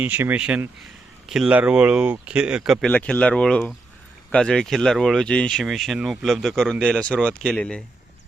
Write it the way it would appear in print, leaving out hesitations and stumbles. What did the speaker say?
इन्सिमेशन खिल्लार वळू, कपिला खिल्लार वळू, काजळी खिल्लार वळूचे इन्सिमेशन उपलब्ध करून द्यायला सुरुवात केलेली आहे.